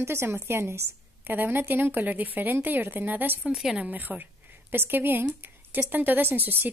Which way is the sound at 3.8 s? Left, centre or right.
Right.